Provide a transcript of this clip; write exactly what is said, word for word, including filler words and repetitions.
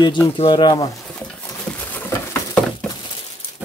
один килограмма.